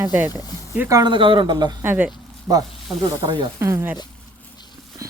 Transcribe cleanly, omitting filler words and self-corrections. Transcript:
അതെ അതെ. ഈ കാണുന്ന കവറുണ്ടല്ലോ. അതെ. ബാ, കണ്ടൂടെ കറയ്യ. വരാം.